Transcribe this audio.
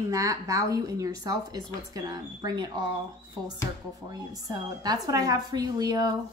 That value in yourself is what's gonna bring it all full circle for you. So that's what I have for you, Leo.